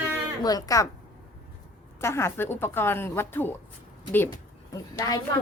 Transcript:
เหมือนกับ จะหาซื้ออุปกรณ์วัตถุดิบได้